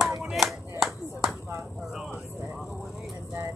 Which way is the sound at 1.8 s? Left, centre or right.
Centre.